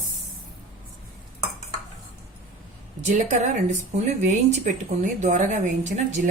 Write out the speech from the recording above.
జీలకర్ర 2 స్పూన్లు వేయించి పెట్టుకుని దోరగా వేయించిన.